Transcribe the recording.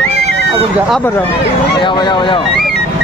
अब रुक जाओ, आप जाओ। बजाओ बजाओ बजाओ।